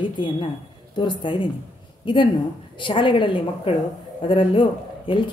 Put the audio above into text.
ರೀತಿಯನ್ನು ತೋರಿಸ್ತಾ ಇದ್ದೀನಿ. ಇದನ್ನು ಶಾಲೆಗಳಲ್ಲಿ ಮಕ್ಕಳು, ಅದರಲ್ಲೂ LK.